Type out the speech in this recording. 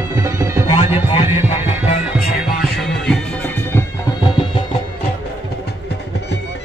پنج پھیرے مکمل، چھیواں شروع جی۔